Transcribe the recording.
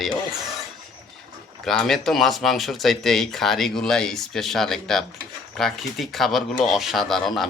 গ্রামে তো মাছ মাংসর চাইতে এই খাড়িগুলাই স্পেশাল একটা প্রাকৃতিক খাবারগুলো অসাধারণ।